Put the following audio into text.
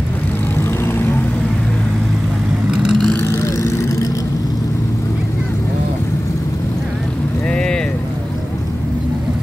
นี่